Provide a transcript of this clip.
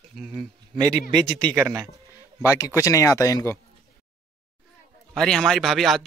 मेरी बेइज्जती करना है, बाकी कुछ नहीं आता है इनको। अरे हमारी भाभी आज।